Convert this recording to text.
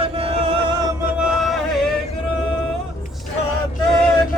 Waheguru.